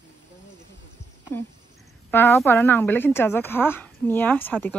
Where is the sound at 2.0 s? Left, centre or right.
Centre.